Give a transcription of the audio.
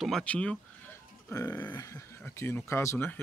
Tomatinho, aqui no caso, né?